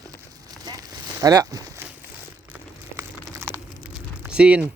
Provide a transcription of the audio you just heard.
ไปแล้ว ซีน